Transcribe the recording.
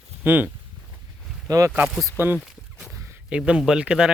बघा, कापूस पण एकदम बलकेदार.